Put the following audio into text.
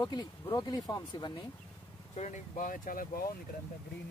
Broccoli forms ఇవన్నీ చూడండి, బాగా చాలా బాగుంది ఇక్కడ అంతా గ్రీన్.